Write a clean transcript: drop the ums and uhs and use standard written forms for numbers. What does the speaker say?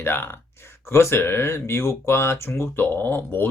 그것을 미국과 중국도 모두